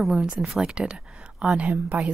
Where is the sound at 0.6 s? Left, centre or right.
Centre.